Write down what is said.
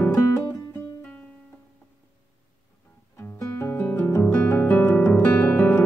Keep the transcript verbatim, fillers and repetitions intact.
(no speech)